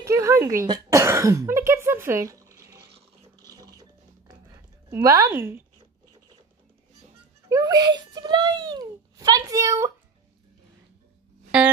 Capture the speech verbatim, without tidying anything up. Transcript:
You're hungry. Wanna get some food? Run! You're blind! Thank you!